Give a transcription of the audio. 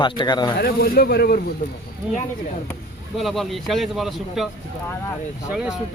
Fast करा ना. अरे बोललो, बरोबर बोललो. बोला बोला, शाळेचं बोला, सुट्ट शाळे सुट्ट.